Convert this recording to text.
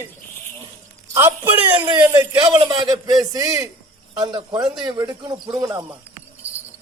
அப்படி என்று என்னை கேவலமாக பேசி அந்த குழந்தையை வெடுக்குன்னு புடுங்கினாமா.